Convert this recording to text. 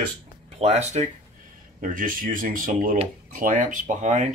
Just plastic. They're just using some little clamps behind.